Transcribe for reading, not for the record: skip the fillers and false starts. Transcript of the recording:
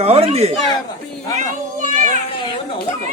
കവറെന്തിയേ?